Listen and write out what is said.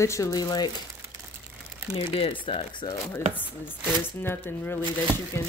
Literally like near deadstock, so there's nothing really that you can